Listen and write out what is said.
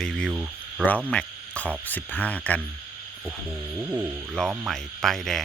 รีวิวล้อแม็กขอบ 15 กัน โอ้โห ล้อใหม่ป้ายแดง